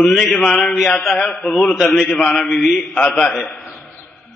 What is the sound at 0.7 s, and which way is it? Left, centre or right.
A man's voice, centre.